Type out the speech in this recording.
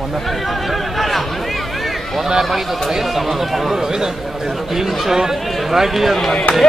¿Cómo andás, hermanito? ¿Todo bien? El quincho, rugby.